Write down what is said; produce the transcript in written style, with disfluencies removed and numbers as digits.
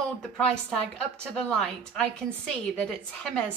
Hold the price tag up to the light, I can see that it's Jemez